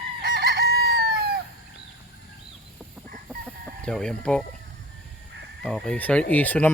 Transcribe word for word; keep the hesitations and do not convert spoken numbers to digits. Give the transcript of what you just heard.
So, ayan po. Okay, Sir Iso naman.